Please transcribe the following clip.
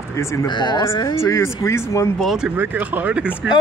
is in the balls. So you squeeze one ball to make it hard and squeeze.